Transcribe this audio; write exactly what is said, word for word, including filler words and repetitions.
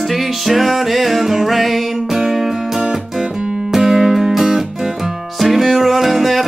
Station in the rain. See me running there.